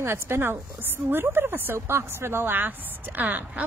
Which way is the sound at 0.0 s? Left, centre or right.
Right.